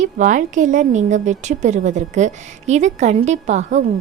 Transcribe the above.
வாழ்க்கையில் நீங்கள் வெற்றி பெறுவதற்கு இது கண்டிப்பாக.